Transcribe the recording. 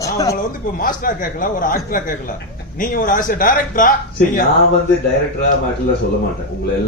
நான் உங்களை வந்து இப்ப மாஸ்டரா கேட்கல, ஒரு ஆக்டரா கேட்கல, நீங்க ஒரு ஆசை டைரக்டரா. சரி, நான் வந்து டைரக்டரா மேட்டர்ல சொல்ல மாட்டேன். உங்களை.